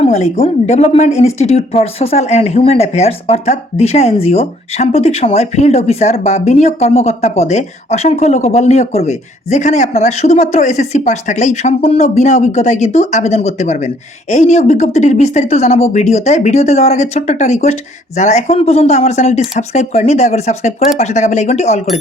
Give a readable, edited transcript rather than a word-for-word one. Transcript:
আসসালামু আলাইকুম। Development Institute for Social and Human Affairs অর্থাৎ দিশা এনজিও সাম্প্রতিক সময় ফিল্ড অফিসার বা বিনিয়োগ কর্মকর্তা পদে অসংখ্য লোকবল নিয়োগ করবে, যেখানে আপনারা শুধুমাত্র এসএসসি পাস থাকলেই সম্পূর্ণ বিনা অভিজ্ঞতায় কিন্তু আবেদন করতে পারবেন। এই নিয়োগ বিজ্ঞপ্তিটির বিস্তারিত জানাবো ভিডিওতে। ভিডিওতে যাওয়ার আগে ছোট্ট একটা রিকোয়েস্ট, যারা এখন পর্যন্ত আমার চ্যানেলটি সাবস্ক্রাইব করেনি, দয়া করে সাবস্ক্রাইব করে পাশে থাকা বেল আইকনটি অল করে।